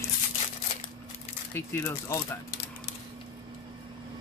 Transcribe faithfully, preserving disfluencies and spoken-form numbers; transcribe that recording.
Hate to see those all the time.